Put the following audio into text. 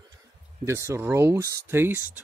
This rose taste.